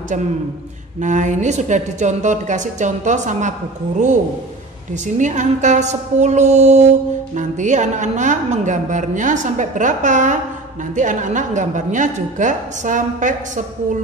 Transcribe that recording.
Nah, ini sudah dicontoh, dikasih contoh sama Bu Guru. Di sini angka 10. Nanti anak-anak menggambarnya sampai berapa? Nanti anak-anak gambarnya juga sampai 10.